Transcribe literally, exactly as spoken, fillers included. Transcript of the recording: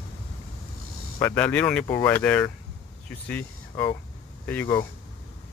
But that little nipple right there, you see? Oh, there you go.